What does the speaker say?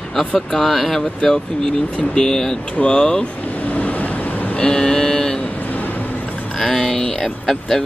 I forgot I have a therapy meeting today at 12, and I